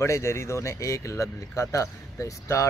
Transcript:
बड़े जरीदों ने एक लफ्ज़ लिखा था, the star.